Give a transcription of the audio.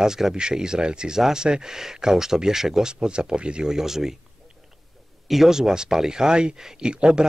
Razgrabiše Izraelci zase, kao što bješe Gospod zapovjedio Jozui. I Jozua spali Haj i obra.